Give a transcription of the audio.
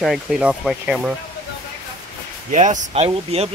Try and clean off my camera. Yes, I will be able.